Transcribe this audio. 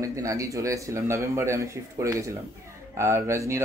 অনেকদিন আগেই চলে এসেছিলাম, নভেম্বরে আমি শিফট করে গেছিলাম। আর রজনীরা।